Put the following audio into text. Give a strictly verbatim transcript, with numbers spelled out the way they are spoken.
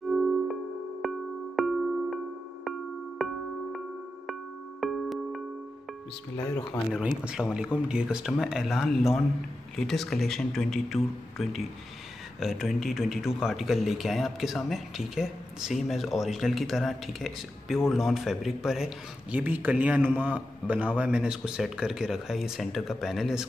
बिस्मिल्लाहिर्रहमानिर्रहीम, अस्सलाम वालेकुम डियर कस्टमर। ऐलान lawn latest collection twenty two twenty twenty twenty two का आर्टिकल लेके आए हैं आपके सामने, ठीक है। Same as original की तरह, ठीक है। Pure lawn fabric पर है। ये भी कलियाँ नुमा बना हुआ है, मैंने इसको सेट करके रखा है। ये सेंटर का पैनल है।